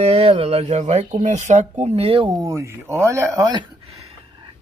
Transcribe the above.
Ela já vai começar a comer hoje. Olha, olha.